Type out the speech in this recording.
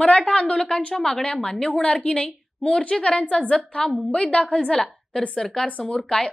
मराठा आंदोलकांच्या मागण्या मान्य होणार की नाही? मोर्चेकऱ्यांचा जथ्था मुंबईत दाखल झाला तर सरकारसमोर काय